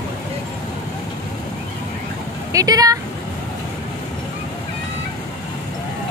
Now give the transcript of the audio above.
ఇటురా.